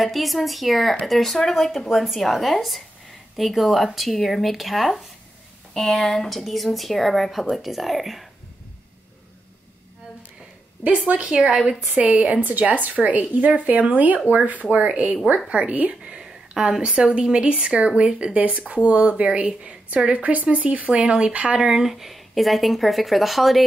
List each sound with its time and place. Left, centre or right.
0.0 s speech: centre
11.1 s speech: right
11.4 s speech: right
11.9 s speech: right
20.9 s speech: right
21.5 s speech: centre